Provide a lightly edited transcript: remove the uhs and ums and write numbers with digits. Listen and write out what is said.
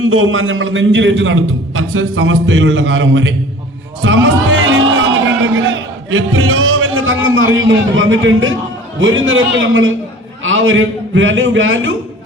ബഹുമാനം നമ്മൾ നെഞ്ചിലേറ്റ് നടത്തും. പക്ഷെ സമസ്തയിലുള്ള കാലം വരെ. സമസ്തയിലില്ല എന്ന് കണ്ടെങ്കിൽ എത്രയോ വലിയ തങ്ങന്മാർ മുമ്പ് വന്നിട്ടുണ്ട്. ഒരു നിലക്ക് നമ്മൾ ആ ഒരു വാല്യൂ.